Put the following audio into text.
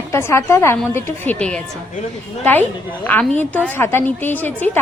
একটা ছাতা তার মধ্যে একটু ফেটে গেছে, তাই আমি তো ছাতা নিতে এসেছি।